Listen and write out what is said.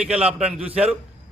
ఎన్నికలు ఆపడానికి చూశారు.